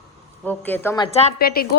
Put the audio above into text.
Okay, તમારે ચાર પેટી.